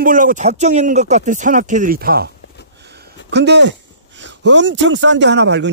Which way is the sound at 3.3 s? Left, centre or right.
Right.